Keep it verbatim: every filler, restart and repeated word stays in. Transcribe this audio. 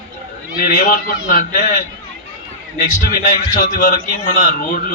నేను ఏమనుకుంటున్నా అంటే, నెక్స్ట్ వినాయక చవితి వరకు మన రోడ్లు.